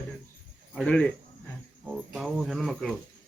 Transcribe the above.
ಅಡಳಿ. ಅವ್ರು ತಾವು ಹೆಣ್ಮಕ್ಳು.